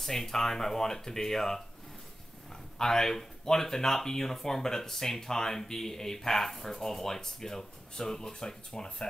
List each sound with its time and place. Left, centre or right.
0.0 s speech: centre
2.8 s speech: centre